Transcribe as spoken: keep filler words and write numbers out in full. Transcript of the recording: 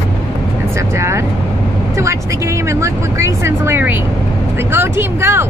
And stepdad to watch the game, and look what Grayson's wearing. The Go Team Go!